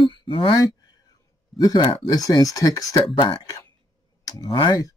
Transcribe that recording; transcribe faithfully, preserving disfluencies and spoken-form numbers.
All right. Look at that. They're saying take a step back. All right.